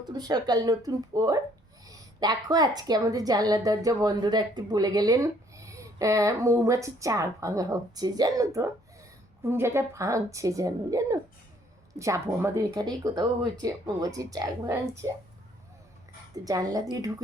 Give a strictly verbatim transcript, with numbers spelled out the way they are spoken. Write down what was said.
নতুন সকাল, নতুন ভোর। দেখো আজকে আমাদের জানলা দরজা বন্ধ রাখতে বলে গেলেন। মৌমাছির চাক ভাঙা হচ্ছে জানো তো, কোন জায়গায় ভাঙছে জানো জানো যাবো, আমাদের এখানেই কোথাও হয়েছে, মৌমাছির চাক ভাঙছে। তো জানলা দিয়ে ঢুকে।